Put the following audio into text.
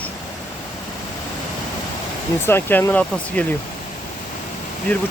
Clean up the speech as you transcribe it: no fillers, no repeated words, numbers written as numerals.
İnsan kendini atası geliyor. 1,5.